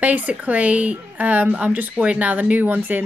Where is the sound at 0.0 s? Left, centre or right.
Right.